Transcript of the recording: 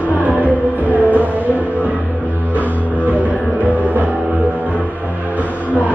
My little tearaway.